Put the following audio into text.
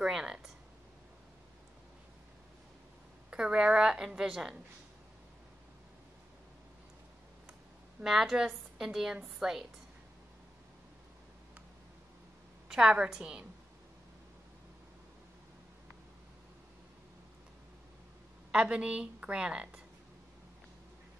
Granite. Carrara Envision. Madras Indian Slate. Travertine. Ebony Granite.